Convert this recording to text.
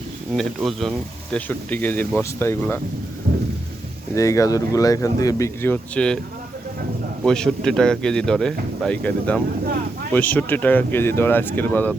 Net ওজন 63 কেজির বস্তা এগুলা। যে এই গাজরগুলা এখান থেকে বিক্রি হচ্ছে 65 টাকা কেজি দরে, পাইকারি দাম 65 টাকা কেজি দর আজকের বাজার।